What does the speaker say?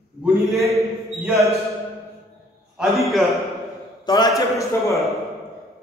गुणिले एच अधिक तळाचे पृष्ठफळ.